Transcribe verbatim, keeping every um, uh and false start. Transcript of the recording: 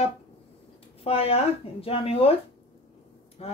Up fire in Jammy Hut.